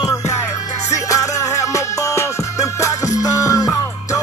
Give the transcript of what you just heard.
See, I done had more bones than Pakistan.